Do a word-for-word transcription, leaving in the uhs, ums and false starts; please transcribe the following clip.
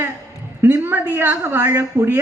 நிம்மதியாக வாழக்கூடிய.